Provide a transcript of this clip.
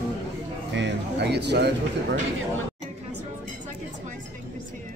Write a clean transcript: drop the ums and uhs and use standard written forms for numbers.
And I get sides with it, right? You get one casserole. It's like a twice baked potato.